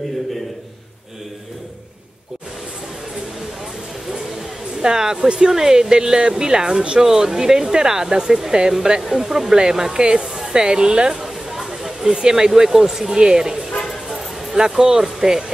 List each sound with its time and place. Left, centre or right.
4.8 s speech: right
9.0 s speech: centre; by 11.2 s right
11.2 s chatter: centre
12.1 s speech: right